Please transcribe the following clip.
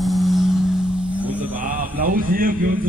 Wunderbar, Applaus hier für unsere.